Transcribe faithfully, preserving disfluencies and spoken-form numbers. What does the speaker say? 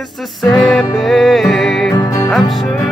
Mississippi. I'm sure.